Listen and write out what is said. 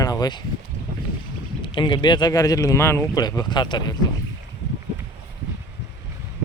હોય, કેમ કે બે તગાર જેટલું માન ઉપડે ખાતર એક તો.